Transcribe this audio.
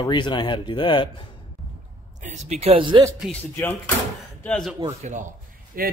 The reason I had to do that is because this piece of junk doesn't work at all. It